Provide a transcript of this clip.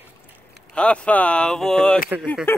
High five, boy.